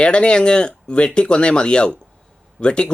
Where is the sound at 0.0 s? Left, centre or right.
Centre.